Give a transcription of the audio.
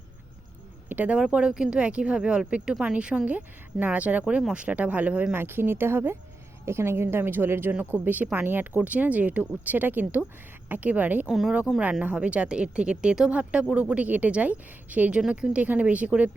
এটা দেওয়ার পরেও কিন্তু একইভাবে অল্প একটু পানির সঙ্গে নাড়াচাড়া করে মশলাটা ভালোভাবে মাখিয়ে নিতে হবে। এখানে কিন্তু আমি ঝোলের জন্য খুব বেশি পানি অ্যাড করছি না, যেহেতু উচ্ছেটা কিন্তু একেবারেই অন্যরকম রান্না হবে, যাতে এর থেকে তেতো ভাবটা পুরোপুরি কেটে যায়, সেই জন্য কিন্তু এখানে বেশি করে।